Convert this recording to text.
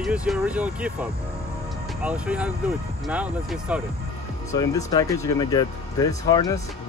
Use your original keyfob. I'll show you how to do it. Now let's get started. So in this package, you're gonna get this harness.